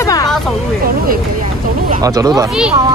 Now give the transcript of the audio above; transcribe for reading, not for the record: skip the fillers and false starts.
吧，走路也可以啊，走路啦。啊，走路吧。